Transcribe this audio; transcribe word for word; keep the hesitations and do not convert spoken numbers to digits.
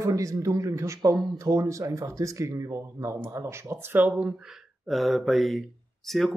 Von diesem dunklen Kirschbaumton ist einfach das gegenüber normaler Schwarzfärbung. Äh, bei sehr